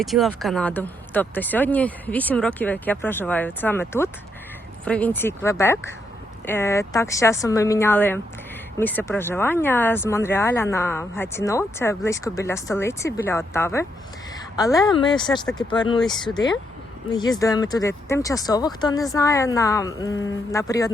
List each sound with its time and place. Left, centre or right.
0.0 s a woman's voice: centre
17.1 s speech: centre